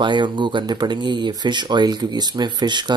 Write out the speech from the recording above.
Buy on गो करने पड़ेंगे ये फिश ऑयल, क्योंकि इसमें फिश का।